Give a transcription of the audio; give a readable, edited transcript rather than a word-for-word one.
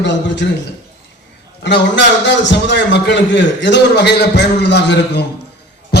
அது பிரச்சனை இல்லை. ஆனால் ஒன்றா இருந்தால் அது சமுதாய மக்களுக்கு ஏதோ ஒரு வகையில் பயனுள்ளதாக இருக்கும்.